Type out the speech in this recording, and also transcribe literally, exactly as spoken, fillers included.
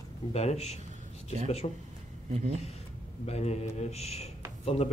Banish. Just Okay. special. Mm-hmm. Banish Thunderbird.